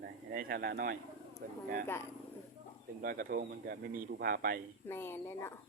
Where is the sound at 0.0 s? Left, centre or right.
Right.